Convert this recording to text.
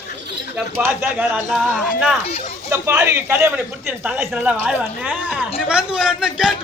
என் பாசகர் அண்ணா, அண்ணா, இந்த பாவிக்கு கல்யாணம் பண்ணி கொடுத்து என் தங்கச்சி நல்லா வாழ்வாண்ணே. நீ வந்து ஒரு அண்ணன் கேட்டு.